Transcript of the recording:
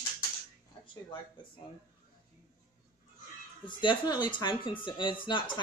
I actually like this one. It's definitely time consuming. It's not time.